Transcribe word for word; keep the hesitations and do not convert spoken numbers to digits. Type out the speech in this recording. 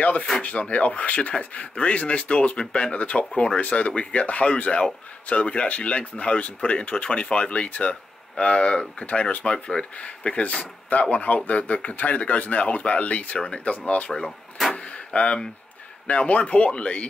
The other features on here, oh, I should the reason this door's been bent at the top corner is so that we could get the hose out, so that we could actually lengthen the hose and put it into a twenty-five litre uh, container of smoke fluid, because that one hold, the, the container that goes in there holds about a litre and it doesn't last very long. Um, now, more importantly,